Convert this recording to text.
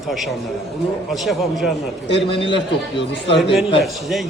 Taşanlara. Bunu Asef amca anlatıyor. Ermeniler topluyor, Ruslar değil. Ermeniler size.